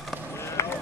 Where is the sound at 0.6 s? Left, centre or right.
Left.